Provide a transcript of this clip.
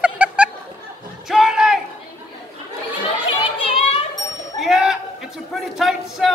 Charlie! Are you okay, Dad? Yeah, it's a pretty tight cell.